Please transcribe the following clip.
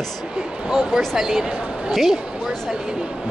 Oh, Borsalino. Quem? Borsalino.